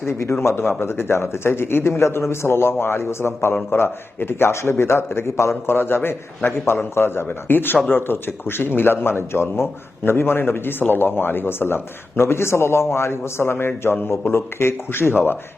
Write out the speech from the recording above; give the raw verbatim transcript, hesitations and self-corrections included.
এই ভিডিওর মাধ্যমে আপনাদেরকে জানাতে চাই যে ঈদ মিলাদুন্নবী সাল্লাল্লাহু আলাইহি ওয়াসাল্লাম পালন করা, এটা কি আসলে বেদাত? এটা কি পালন করা যাবে নাকি পালন করা যাবে না? ঈদ শব্দের অর্থ হচ্ছে খুশি, মিলাদ মানে জন্ম, নবী মানে নবীজি সাল্লাল্লাহু আলাইহি ওয়াসাল্লাম। নবীজি সাল্লাল্লাহু আলাইহি ওয়াসাল্লামের জন্ম উপলক্ষে খুশি হওয়া।